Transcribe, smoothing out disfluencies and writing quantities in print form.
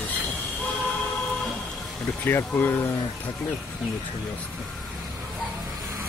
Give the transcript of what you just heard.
একটু ক্লিয়ার থাকলে সুন্দর ছবি আসতো।